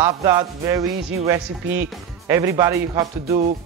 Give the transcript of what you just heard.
Love that, very easy recipe. Everybody you have to do.